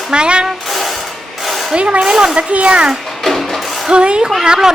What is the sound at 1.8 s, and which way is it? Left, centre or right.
Speech, right.